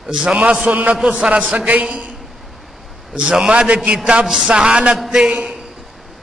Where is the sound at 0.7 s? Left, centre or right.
Right.